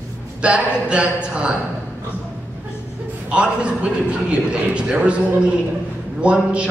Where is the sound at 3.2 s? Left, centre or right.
Centre.